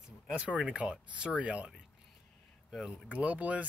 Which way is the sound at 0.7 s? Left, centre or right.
Right.